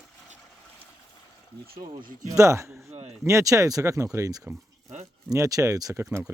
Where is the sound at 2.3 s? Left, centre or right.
Right.